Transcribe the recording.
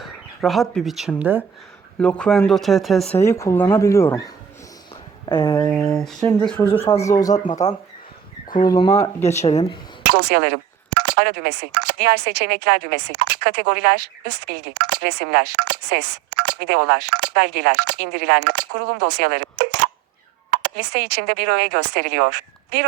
Rahat bir biçimde Loquendo TTS'yi kullanabiliyorum. Şimdi sözü fazla uzatmadan kuruluma geçelim. Dosyalarım. Ara düğmesi. Diğer seçenekler düğmesi. Kategoriler, üst bilgi, resimler, ses, videolar, belgeler, indirilen, kurulum dosyaları. Liste içinde bir öğe gösteriliyor. Bir.